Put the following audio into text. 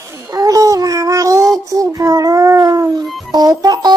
ওরে বাবা রে, কি গরম! এই তো।